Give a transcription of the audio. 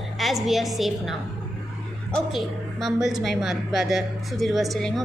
as we are safe now. Okay, mumbled my brother. Sudhir was telling,